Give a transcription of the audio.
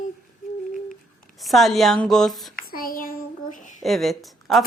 Salyangoz. Salyangoz. Evet.